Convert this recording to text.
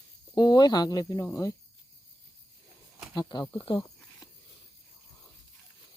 โอ้ยหักเลยพี่น้องเอ้ย หักเก่าคือเก่า